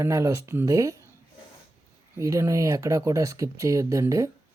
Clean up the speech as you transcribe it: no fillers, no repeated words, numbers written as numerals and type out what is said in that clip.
వస్తుంది. వీడియోని ఎక్కడా కూడా స్కిప్ చేయొద్దండి.